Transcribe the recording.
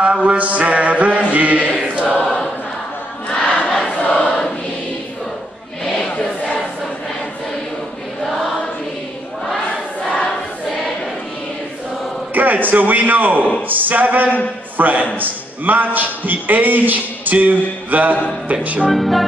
I was 7 years old. Mama told me, go make yourself some friends or you'll be lonely. Once I was 7 years old. Good, so we know 7 friends. Match the age to the picture.